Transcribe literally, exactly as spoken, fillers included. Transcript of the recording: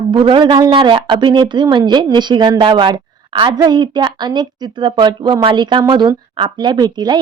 भुरळ घालणाऱ्या अभिनेत्री म्हणजे निशिगंधा वाड. आजही त्या अनेक चित्रपट व मालिकांमधून आपल्या भेटीला.